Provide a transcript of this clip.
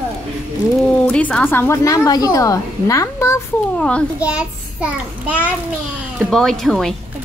Ooh, this awesome. What number you go? Number 4. Get some Batman. The boy toy.